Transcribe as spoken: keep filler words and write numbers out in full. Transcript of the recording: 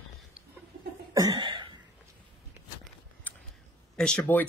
It's your boy.